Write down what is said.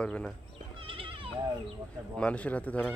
পারবে না, মানুষের হাতে ধরা।